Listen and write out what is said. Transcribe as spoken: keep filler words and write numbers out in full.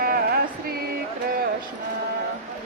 Shri Krishna.